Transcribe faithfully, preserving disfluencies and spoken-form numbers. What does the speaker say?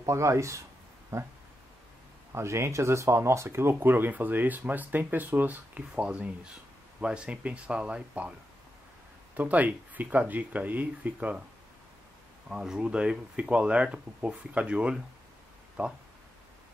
Pagar isso, né? A gente às vezes fala: "Nossa, que loucura alguém fazer isso", mas tem pessoas que fazem isso. Vai sem pensar lá e paga. Então tá aí, fica a dica aí, fica a ajuda aí, fica o alerta pro povo ficar de olho, tá?